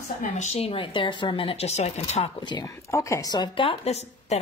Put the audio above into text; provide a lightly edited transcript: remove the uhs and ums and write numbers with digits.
Set my machine right there for a minute just so I can talk with you. Okay, so I've got this that